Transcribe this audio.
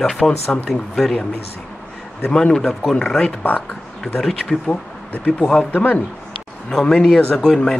Have found something very amazing. The money would have gone right back to the rich people, the people who have the money. Now, many years ago in my